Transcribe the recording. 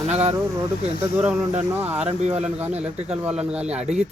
అన్నగారు రోడ్డుకు ఎంత దూరంలో ఉండనో ఆర్అండ్బి వాళ్ళని కానీ ఎలక్ట్రికల్ వాళ్ళని కానీ అడిగి.